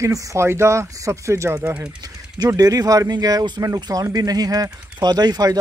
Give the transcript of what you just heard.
लेकिन फ़ायदा सबसे ज़्यादा है। जो डेयरी फार्मिंग है उसमें नुकसान भी नहीं है, फ़ायदा ही फ़ायदा।